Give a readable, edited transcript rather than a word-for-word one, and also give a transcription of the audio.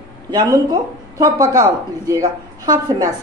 जामुन को थोड़ा पका लीजिएगा, हाथ से मैश।